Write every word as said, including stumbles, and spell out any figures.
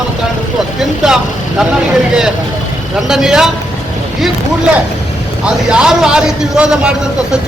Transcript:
ತಗೊಂಡಿರೋದು ಅತ್ಯಂತ ಕನ್ನಡಿಗರಿಗೆ ಖಂಡನೀಯ. ಈ ಕೂಡಲೇ ಅದು ಯಾರು ಆ ರೀತಿ ವಿರೋಧ ಮಾಡಿದಂಥ ಸಚಿವ.